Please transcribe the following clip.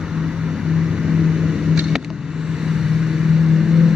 (no speech)